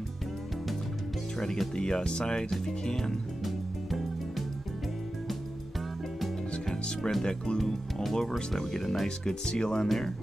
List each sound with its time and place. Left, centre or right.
1.4 s speech: centre
3.4 s music: centre
6.6 s speech: centre
9.0 s speech: centre